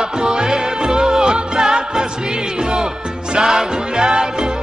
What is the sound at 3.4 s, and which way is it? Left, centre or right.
Music, centre.